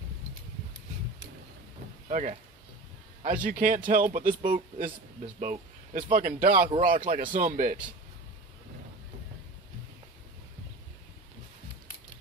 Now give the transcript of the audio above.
Okay. As you can't tell, but this fucking dock rocks like a sumbitch.